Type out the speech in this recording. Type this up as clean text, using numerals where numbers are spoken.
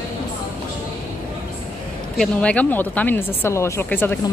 Fica no Mega Moda, tá, meninas? Essa loja localizada aqui no